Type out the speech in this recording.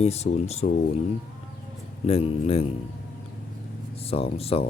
00 11 22.